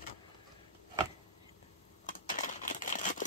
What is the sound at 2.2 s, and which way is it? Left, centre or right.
Crumpling, centre.